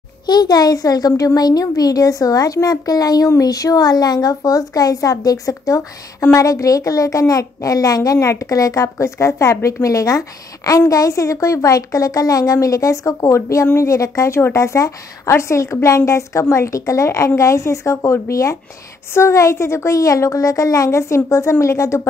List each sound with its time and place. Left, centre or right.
0.5 s speech: left
3.3 s a woman's voice: left
8.2 s a woman's voice: left